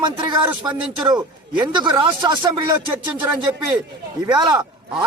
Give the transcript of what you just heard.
మంత్రి గారు స్పందించరు, ఎందుకు రాష్ట్ర అసెంబ్లీలో చర్చించరని చెప్పి ఈవేళ.